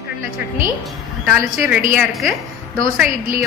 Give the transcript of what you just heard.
கடலை சட்னி தாளித்து ரெடியாக இருக்குது. தோசை இட்லி.